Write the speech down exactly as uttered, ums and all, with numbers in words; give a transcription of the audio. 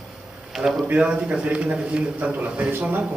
A la propiedad anticancerígena que tiene tanto la perezona como